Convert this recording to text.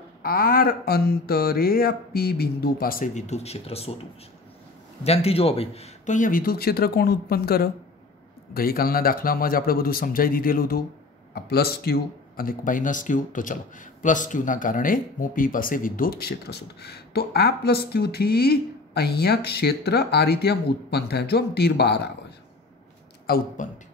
R અંતરે આ પી બિંદુ પાસે વિદ્યુત ક્ષેત્ર શોધવું છે. ધ્યાનથી જુઓ ભાઈ, તો અહીંયા વિદ્યુત ક્ષેત્ર કોણ ઉત્પન્ન કરે? ગઈકાલના દાખલામાં જ આપણે બધું સમજાવી દીધેલું હતું. આ પ્લસ ક્યુ અને માઇનસ ક્યુ. તો ચલો, પ્લસ ક્યુના કારણે હું પી પાસે વિદ્યુત ક્ષેત્ર શોધું. તો આ પ્લસ ક્યુથી અહીંયા ક્ષેત્ર આ રીતે આમ ઉત્પન્ન થાય. જો આમ તીર બહાર આવે છે, આ ઉત્પન્ન થયું.